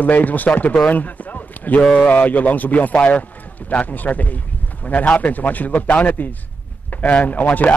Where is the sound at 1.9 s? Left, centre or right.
Left.